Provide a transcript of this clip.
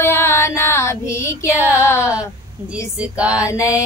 आना भी क्या, जिसका।